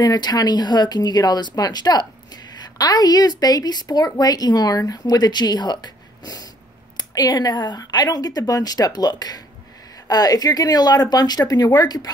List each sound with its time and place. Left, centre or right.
0.0 s a woman's voice: left